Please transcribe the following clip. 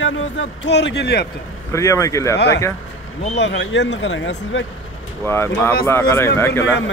O'zidan to'g'ri kelyapti. Priyama kelyapti aka. Mollar qarang, endi qarang, Asilbek. Voy, mablag' qarang akalar.